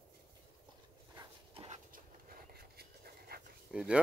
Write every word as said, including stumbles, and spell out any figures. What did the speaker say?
What you doing?